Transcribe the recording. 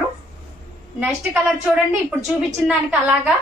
Next colour చూడండి, ఇప్పుడు చూపించిన దానికి అలాగా.